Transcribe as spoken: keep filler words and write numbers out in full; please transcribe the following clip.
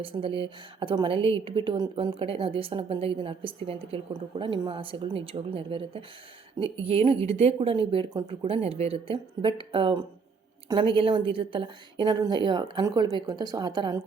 ದೇವಸ್ಥಾನದಲ್ಲಿ ಅಥವಾ ಮನೇಲೇ ಇಟ್ಬಿಟ್ಟು ಒಂದು ಒಂದು ಕಡೆ ನಾವು ದೇವಸ್ಥಾನಕ್ಕೆ ಬಂದಾಗ ಇದನ್ನು ಅರ್ಪಿಸ್ತೀವಿ ಅಂತ ಕೇಳಿಕೊಂಡ್ರು ಕೂಡ ನಿಮ್ಮ ಆಸೆಗಳು ನಿಜವಾಗ್ಲೂ ನೆರವೇರುತ್ತೆ. ಏನು ಇಡದೆ ಕೂಡ ನೀವು ಬೇಡ್ಕೊಂಡ್ರು ಕೂಡ ನೆರವೇರುತ್ತೆ. ಬಟ್ ನಮಗೆಲ್ಲ ಒಂದು ಇರುತ್ತಲ್ಲ, ಏನಾದರೂ ಒಂದು ಅಂದ್ಕೊಳ್ಬೇಕು ಅಂತ. ಸೊ ಆ ಥರ ಅನ್ಕೊ.